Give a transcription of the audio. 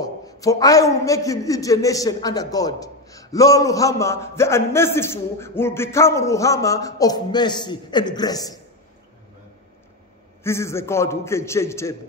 For I will make him into a nation under God. Lo Ruhamah, the unmerciful, will become Ruhamah of mercy and grace. This is the God who can change table.